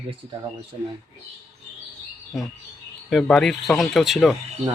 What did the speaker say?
বেশি টাকা পয়সা নাই। হুম। বাড়ির তখন কেউ ছিল? না।